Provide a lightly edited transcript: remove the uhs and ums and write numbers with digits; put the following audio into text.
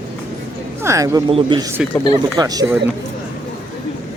А якби було більше світла, було б краще видно.